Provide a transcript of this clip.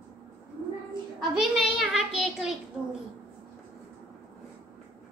अभी मैं यहाँ केक लिख दूंगी।